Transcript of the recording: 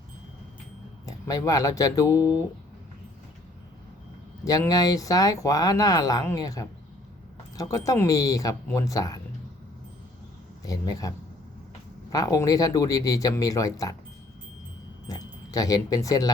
ไม่ว่าเราจะดู ยังไงซ้ายขวาหน้าหลังเนี่ยครับ เขาก็ต้องมีครับมวลสาร เห็นไหมครับ พระองค์นี้ถ้าดูดีๆ จะมีรอยตัด จะเห็นเป็นเส้น